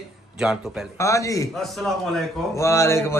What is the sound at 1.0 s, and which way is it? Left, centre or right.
Speech, centre.